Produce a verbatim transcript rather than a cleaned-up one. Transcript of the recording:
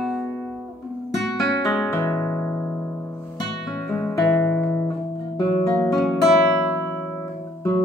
(no speech)